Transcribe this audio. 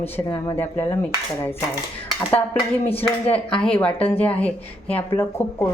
मिश्रणामध्ये आपल्याला मिक्स करायचं आहे. आता आपलं हे मिश्रण जे आहे, वाटण जे आहे, हे आपलं खूप.